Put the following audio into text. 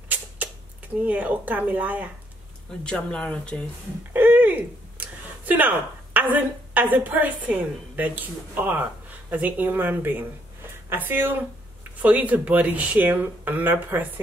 Yeah, ó ká mi láyà. Ó já mi lára jẹ. Hey. So now, as a person that you are, as a human being, I feel for you to body shame another person.